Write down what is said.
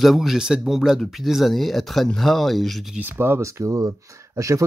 Je vous avoue que j'ai cette bombe-là depuis des années, elle traîne là et je l'utilise pas parce que à chaque fois